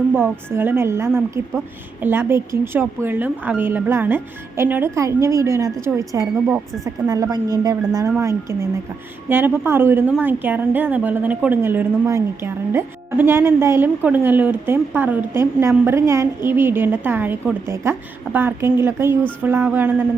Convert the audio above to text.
ബോക്സുകളും എല്ലാം നമുക്കിപ്പോൾ എല്ലാ ബേക്കിംഗ് ഷോപ്പുകളിലും അവൈലബിൾ ആണ്. എന്നോട് കഴിഞ്ഞ വീഡിയോനകത്ത് ചോദിച്ചായിരുന്നു ബോക്സസൊക്കെ നല്ല ഭംഗിയുണ്ട്, എവിടെ നിന്നാണ് വാങ്ങിക്കുന്നതെന്നൊക്കെ. ഞാനിപ്പോൾ പറവൂരിൽ നിന്നും വാങ്ങിക്കാറുണ്ട്, അതേപോലെ തന്നെ കൊടുങ്ങല്ലൂരിൽ നിന്നും വാങ്ങിക്കാറുണ്ട്. അപ്പോൾ ഞാൻ എന്തായാലും കൊടുങ്ങല്ലൂരത്തെയും പറവൂരത്തെയും നമ്പർ ഞാൻ ഈ വീഡിയോന്റെ താഴെ കൊടുത്തേക്കാം. അപ്പോൾ ആർക്കെങ്കിലുമൊക്കെ യൂസ്ഫുൾ ആവുകയാണെന്നുണ്ടെങ്കിൽ.